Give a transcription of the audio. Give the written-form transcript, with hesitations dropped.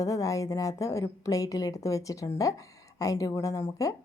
ഇതിനകത്ത് ഒരു പ്ലേറ്റിലെടുത്ത് വെച്ചിട്ടുണ്ട്. അതിന്റെ കൂടെ നമുക്ക്.